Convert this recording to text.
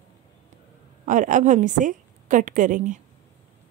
और अब हम इसे कट करेंगे।